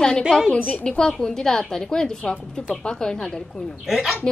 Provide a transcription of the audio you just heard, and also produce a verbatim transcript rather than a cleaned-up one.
Ni kwa kundi ni kwa kundi rata, ariko wenda ushobora kubyumva paka we ntabwo ari kunyumva. Eh, Ni.